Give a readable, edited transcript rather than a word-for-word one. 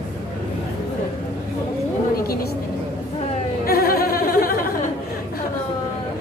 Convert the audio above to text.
あまり気にしてない。はい。